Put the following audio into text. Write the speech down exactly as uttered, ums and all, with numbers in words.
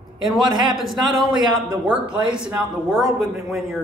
And what happens not only out in the workplace and out in the world when, when you're